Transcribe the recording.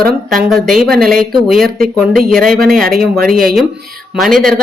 தங்கள் தெய்வ நிலைக்கு உயர்த்தி கொண்டு இறைவனை அடையும் வழியையும் மனிதர்கள்.